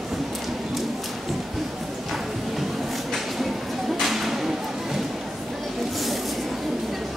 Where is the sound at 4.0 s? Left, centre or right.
Centre.